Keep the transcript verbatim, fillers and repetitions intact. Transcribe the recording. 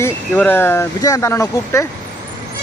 இவரை விஜயகாந்த் அண்ணனை கூப்பிட்டு.